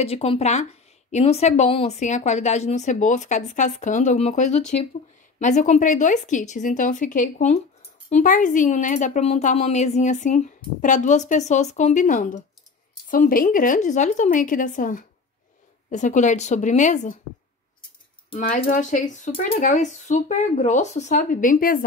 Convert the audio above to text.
De comprar e não ser bom, assim, a qualidade não ser boa, ficar descascando, alguma coisa do tipo. Mas eu comprei dois kits, então eu fiquei com um parzinho, né? Dá pra montar uma mesinha assim pra duas pessoas combinando. São bem grandes, olha o tamanho aqui dessa colher de sobremesa. Mas eu achei super legal e super grosso, sabe? Bem pesado.